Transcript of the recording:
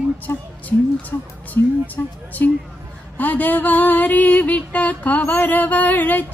சிங் சிங் சிங் அத வாரி விட்ட கவர.